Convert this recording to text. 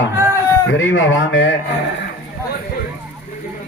விரைவா வாங்க.